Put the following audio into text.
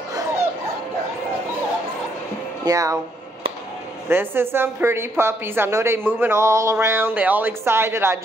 Yeah. This is some pretty puppies. I know they moving all around. They all excited. I